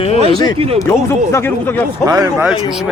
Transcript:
이 새끼는 여기서 부탁해놓고서 그냥 말 조심해.